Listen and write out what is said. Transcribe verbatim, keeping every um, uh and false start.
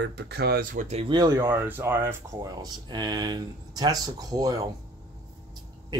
Because what they really are is R F coils, and Tesla coil.